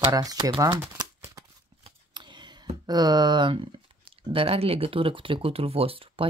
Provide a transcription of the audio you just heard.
Parascheva. Dar are legătură cu trecutul vostru. Poate.